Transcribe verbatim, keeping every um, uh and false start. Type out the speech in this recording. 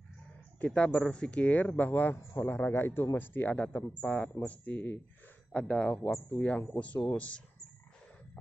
Kita berpikir bahwa olahraga itu mesti ada tempat, mesti ada waktu yang khusus.